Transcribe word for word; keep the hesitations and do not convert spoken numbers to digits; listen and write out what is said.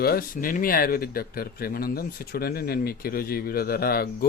నేను మీ ayurvedic doctor Premanandam. So చూడండి, నేను మీకు ఈరోజు ఈ వీడియో ద్వారా.